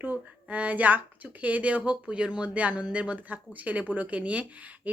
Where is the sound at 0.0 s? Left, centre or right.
Right.